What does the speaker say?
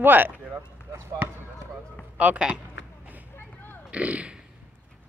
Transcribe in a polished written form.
What? Yeah, that's 5-2. That's 5-2. Okay.